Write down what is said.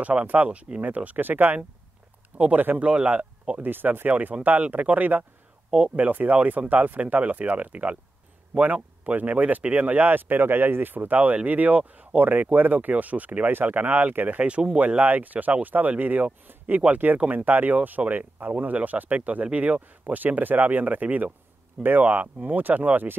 Avanzados y metros que se caen, o por ejemplo la distancia horizontal recorrida o velocidad horizontal frente a velocidad vertical. Bueno, pues me voy despidiendo ya, espero que hayáis disfrutado del vídeo, os recuerdo que os suscribáis al canal, que dejéis un buen like si os ha gustado el vídeo y cualquier comentario sobre algunos de los aspectos del vídeo, pues siempre será bien recibido. Veo a muchas nuevas visitas.